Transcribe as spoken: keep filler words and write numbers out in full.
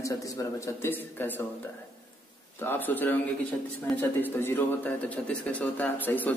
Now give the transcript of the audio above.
छत्तीस बराबर छत्तीस कैसे होता है। तो आप सोच रहे होंगे कि छत्तीस माइनस छत्तीस तो जीरो होता है, तो छत्तीस कैसे होता है। आप सही सोच।